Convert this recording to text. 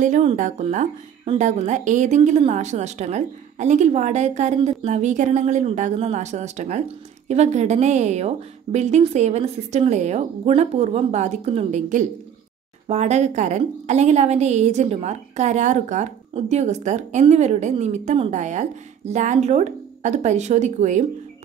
ഉണ്ടാകുന്ന ഏതെങ്കിലും നാശനഷ്ടങ്ങൾ അല്ലെങ്കിൽ വാടകക്കാരന്റെ നവീകരണങ്ങളിൽ ഉണ്ടാകുന്ന നാശനഷ്ടങ്ങൾ ഇവ ഘടനയെയോ ബിൽഡിംഗ് സേവന സിസ്റ്റങ്ങളെയോ ഗുണപൂർവം ബാധിക്കുന്നുണ്ടെങ്കിൽ വാടകക്കാരൻ അല്ലെങ്കിൽ അവന്റെ ഏജൻറ്റുമാർ, കരാറുകാർ, ഉദ്യോഗസ്ഥർ എന്നിവരുടെ നിമിത്തമുണ്ടായാൽ ലാൻഡ് ലോഡ് അത് പരിശോധിക്കുകയും.